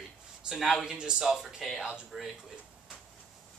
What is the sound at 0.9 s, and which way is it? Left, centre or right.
Speech, centre.